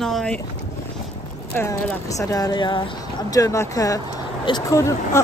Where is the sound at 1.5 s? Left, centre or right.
Centre.